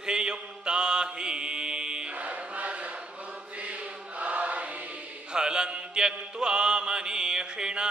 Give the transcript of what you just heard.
युक्ता हि फलं त्यक्त्वा मनीषिणः.